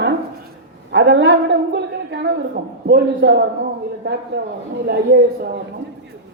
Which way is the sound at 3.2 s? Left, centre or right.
Right.